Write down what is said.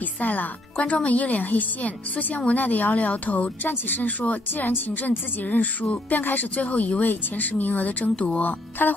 比赛了。观众们一脸黑线，苏谦无奈的摇了摇头，站起身说：“既然秦镇自己认输，便开始最后一位前10名额的争夺。”他的。